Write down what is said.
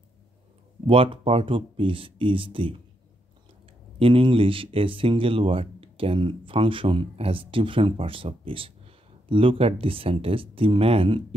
What part of speech is the? In English, a single word can function as different parts of speech. Look at this sentence. The man